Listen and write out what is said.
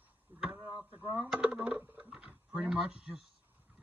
You got it off the ground there, no? Pretty much just.